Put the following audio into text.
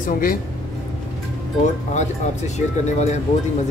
होंगे और आज आपसे शेयर करने वाले हैं बहुत ही मज़े।